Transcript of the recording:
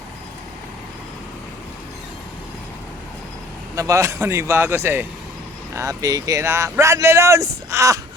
Nabanibago siya eh. Ah, piki na. Bradley Downs! Ah!